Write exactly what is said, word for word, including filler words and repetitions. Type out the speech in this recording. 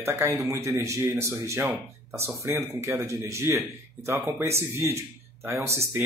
Está caindo muita energia aí na sua região? Está sofrendo com queda de energia? Então acompanhe esse vídeo. Tá? É um sistema.